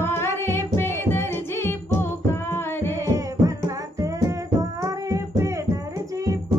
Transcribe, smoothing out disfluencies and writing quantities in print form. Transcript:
द्वारे पे दर्जी पुकारे। बन्ना तेरे द्वारे पे दर्जी।